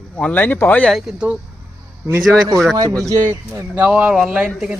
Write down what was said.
অনলাইনে পাওয়া যায়, কিন্তু নিজেরাই করে রাখতে পারে। নিজে নেওয়া আর অনলাইন থেকে।